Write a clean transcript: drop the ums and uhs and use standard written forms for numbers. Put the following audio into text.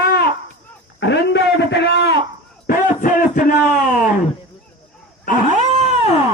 రెండవ జతగా ప్రదర్శనిస్తున్నాం. ఆహా!